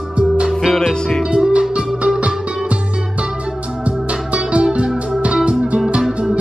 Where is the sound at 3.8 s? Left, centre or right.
Right.